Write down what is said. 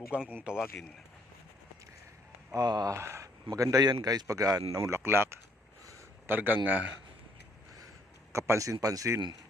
Bugang kung tawagin. Maganda yan guys pag namulaklak. Talagang kapansin-pansin.